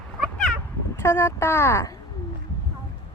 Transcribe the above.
찾았다.